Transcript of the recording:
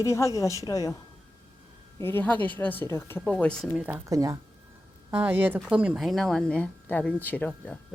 이리 하기가 싫어요. 이리 하기 싫어서 이렇게 보고 있습니다. 그냥. 아, 얘도 금이 많이 나왔네. 다빈치로.